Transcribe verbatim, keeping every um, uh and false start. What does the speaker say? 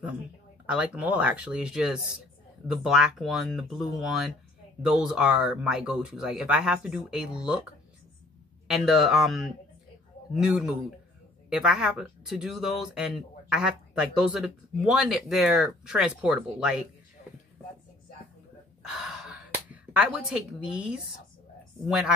Them. I like them all, actually. It's just the black one, the blue one. Those are my go-tos. Like if I have to do a look, and the um Nude Mood. If I have to do those, and I have, like, those are the one, they're transportable. Like I would take these when I